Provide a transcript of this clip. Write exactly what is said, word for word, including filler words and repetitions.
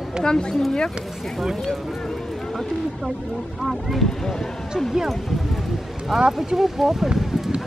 Там снег. А ты не спать. А, ты что делать? А почему попой?